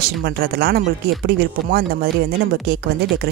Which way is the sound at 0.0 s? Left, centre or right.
Right.